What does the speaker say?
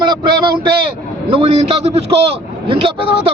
ప్రేమ ఉంటే నువ్వు నీ ఇంట్లో చూపించుకో. ఇంట్లో పెద్ద పెద్ద.